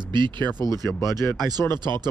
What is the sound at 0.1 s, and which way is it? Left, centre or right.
Speech, right.